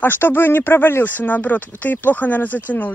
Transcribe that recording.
А чтобы не провалился, наоборот, ты плохо, наверное, затянул.